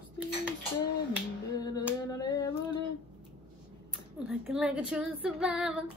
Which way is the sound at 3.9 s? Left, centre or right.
Centre.